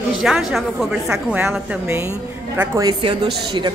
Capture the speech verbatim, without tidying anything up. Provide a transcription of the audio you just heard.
Já já vou conversar com ela também para conhecer o Doshira.